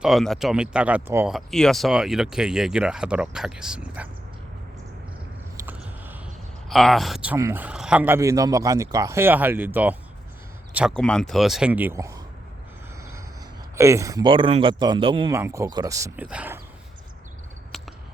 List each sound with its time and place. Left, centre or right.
0.0 s speech: centre
5.6 s a sound: centre
6.7 s speech: centre
13.7 s speech: centre